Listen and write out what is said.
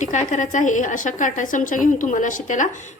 काय करायचं आहे, अशा काटा चमचा घेऊन तुम्हाला अशी त्याला